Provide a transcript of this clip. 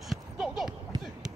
Go, go.